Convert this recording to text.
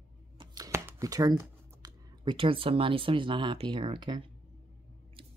Return some money. Somebody's not happy here, okay?